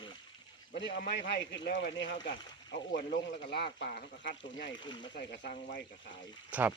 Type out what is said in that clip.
วันนี้เอาไม้ไผ่ขึ้นแล้ววันนี้เขาก็เอาอวนลงแล้วก็ลากปลาเขาก็คัดตัวใหญ่ขึ้นมาใส่กระซังไว้ก็ขาย ครับ